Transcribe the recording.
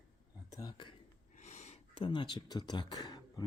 А так. Та начебто так.